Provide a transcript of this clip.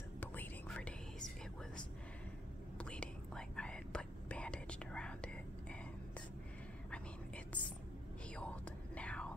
Bleeding for days. It was bleeding. Like I had put bandaged around it, and I mean, it's healed now.